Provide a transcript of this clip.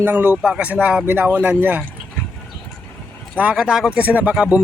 Ng lupa kasi na binawanan niya. Nakakatakot kasi na baka.